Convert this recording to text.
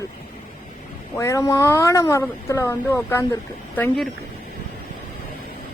உயரமான மரத்துல வந்து உக்காந்துருக்கு, தங்கியிருக்கு.